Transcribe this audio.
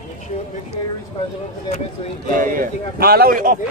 Make sure you're responsible for them. So Yeah. All the way up.